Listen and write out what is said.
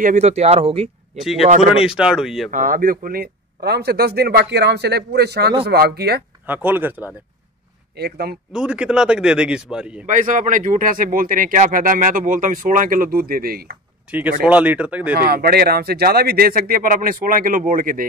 अभी तो तैयार होगी, ठीक है, खुलनी स्टार्ट हुई है। हाँ अभी तो खुलनी आराम से 10 दिन बाकी, आराम से ले, पूरे शांत स्वभाव की है। हाँ खोल कर चला दे एकदम। दूध कितना तक दे देगी इस बार ये? भाई साहब अपने झूठ ऐसे बोलते रहे क्या फायदा, मैं तो बोलता हूँ 16 किलो दूध दे देगी। ठीक है, 16 लीटर तक दे देगी। बड़े आराम से, ज्यादा भी दे सकती है पर अपने 16 किलो बोल के दे।